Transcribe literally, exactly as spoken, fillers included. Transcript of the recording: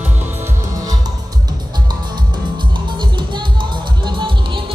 Seguimos disfrutando. ¡Viva toda mi gente!